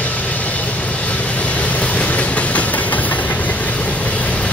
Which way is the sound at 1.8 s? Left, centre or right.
Left.